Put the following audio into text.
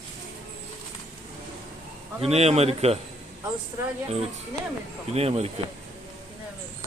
Güney Amerika. Avustralya. Evet. Ha, Güney Amerika mı? Güney Amerika. Güney Amerika.